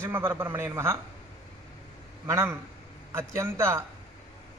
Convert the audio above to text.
నరసింహ పరబ్రహ్మణే నమః. మనం అత్యంత